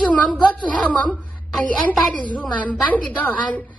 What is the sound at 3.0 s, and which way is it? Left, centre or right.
Speech, left.